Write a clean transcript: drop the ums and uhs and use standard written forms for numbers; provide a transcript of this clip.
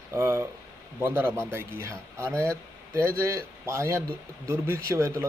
बंदरा बांधाई गिहा। अने ते जे पाया दुर्भिक्ष वेतलो।